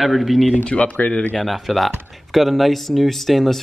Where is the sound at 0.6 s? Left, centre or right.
Left.